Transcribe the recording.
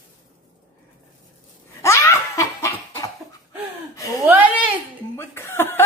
What is?